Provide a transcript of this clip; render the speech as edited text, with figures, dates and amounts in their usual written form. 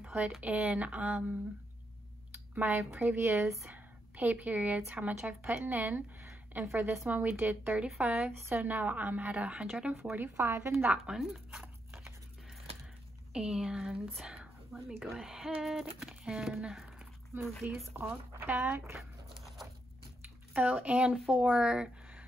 Put in my previous pay periods, how much I've put in. And for this one, we did 35. So now I'm at 145 in that one. And let me go ahead and move these all back. Oh, and for